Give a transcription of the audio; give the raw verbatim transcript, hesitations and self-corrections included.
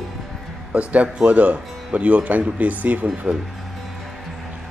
A step further, but you are trying to play safe in film.